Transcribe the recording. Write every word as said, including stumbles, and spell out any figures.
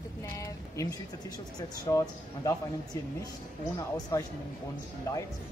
Nehmen. Im Schweizer Tierschutzgesetz steht, man darf einem Tier nicht ohne ausreichenden Grund Leid